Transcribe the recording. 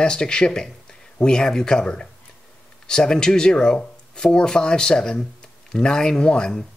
Domestic shipping. We have you covered. 720-457-91.